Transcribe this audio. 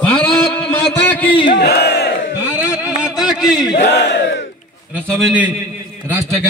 भारत माता की, भारत माता की। र सबैले राष्ट्रगान।